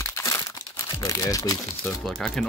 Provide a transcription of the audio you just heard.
Like athletes and stuff. Like I can